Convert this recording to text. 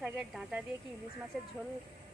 শাকের ডাঁটা দিয়ে কি ইলিশ মাছের ঝোল।